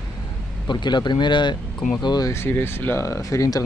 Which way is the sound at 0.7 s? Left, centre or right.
Left.